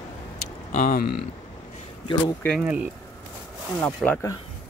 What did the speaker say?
Yo lo busqué en la placa.